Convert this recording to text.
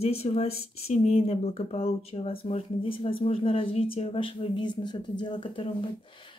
Здесь у вас семейное благополучие возможно, здесь возможно развитие вашего бизнеса, то дело, которым вы